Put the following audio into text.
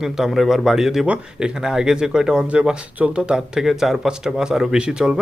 কিন্তু আমরা এবার বাড়িয়ে দিব। এখানে আগে যে কয়টা ওয়ানজে বাস চলতো তার থেকে 4-5টা বাস আরও বেশি চলবে।